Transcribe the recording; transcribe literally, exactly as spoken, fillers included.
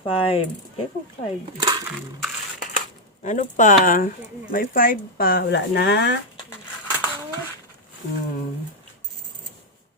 Five. Kaya ko five. Hmm. Ano pa? May five pa. Wala na? Hmm.